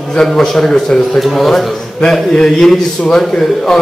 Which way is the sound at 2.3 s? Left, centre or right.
Centre.